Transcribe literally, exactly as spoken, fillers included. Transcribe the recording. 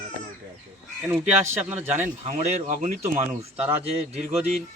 কেন উঠে আসছে? কেন উঠে আসছে আপনারা জানেন, ভাঙড়ের অগণিত মানুষ তারা যে দীর্ঘদিন।